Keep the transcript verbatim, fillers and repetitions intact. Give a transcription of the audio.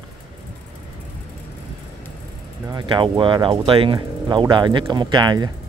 Đó, cầu đầu tiên lâu đời nhất ở Móng Cái.